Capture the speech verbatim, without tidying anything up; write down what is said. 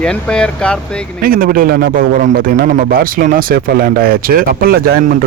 என் பெயர் கார்த்திக். இன்னைக்கு இந்த வீடியோவில் என்ன பார்க்க போறோம்னு பார்த்தீங்கன்னா, நம்ம பார்சிலோனா சேஃபாக லேண்ட் ஆயாச்சு. கப்பலில் ஜாயின்.